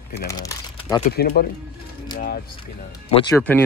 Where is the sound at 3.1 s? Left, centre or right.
Centre.